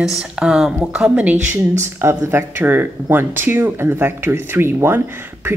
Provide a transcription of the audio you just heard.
What combinations of the vector 1, 2 and the vector 3, 1